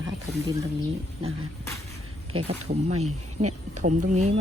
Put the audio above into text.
ถมดินตรงนี้นะคะ แกก็ถมใหม่ เนี่ย ถมตรงนี้